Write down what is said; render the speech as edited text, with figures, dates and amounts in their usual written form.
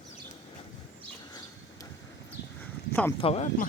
Там таверна.